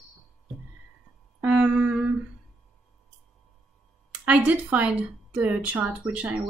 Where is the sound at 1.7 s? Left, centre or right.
Centre.